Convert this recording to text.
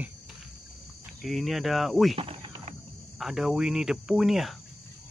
Ini ada, wih, ada Winnie the Pooh ini ya.